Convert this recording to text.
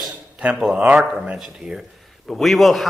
Temple and ark are mentioned here, but we will